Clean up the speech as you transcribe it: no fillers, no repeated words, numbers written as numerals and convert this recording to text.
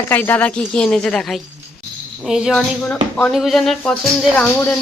দেখাই দাদা কি কি এনেছে দেখাই। এই যে অনেকগুলো অনেকজনের পছন্দের আঙুর।